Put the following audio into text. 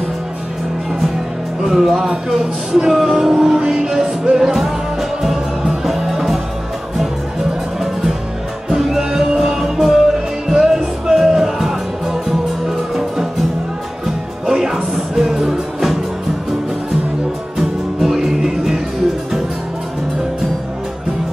La canción inesperada de un amor inesperado. Voy a hacer, voy a vivir.